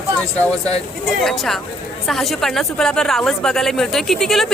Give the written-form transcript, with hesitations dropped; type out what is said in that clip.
Fresh रावस आहेत. अच्छा, 650 रुपयाला आपण रावस बघायला मिळतोय. किती किलो?